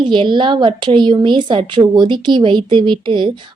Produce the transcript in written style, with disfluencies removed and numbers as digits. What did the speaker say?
எல்லாவற்றையுமே சற்று ஒதுக்கி வைத்துவிட்டு.